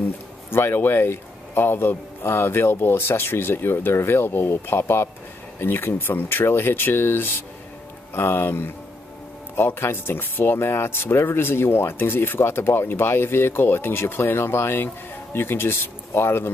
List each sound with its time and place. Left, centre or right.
0.5 s speech: left